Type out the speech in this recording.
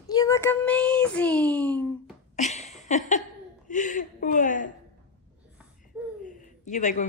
You look amazing. What? You like when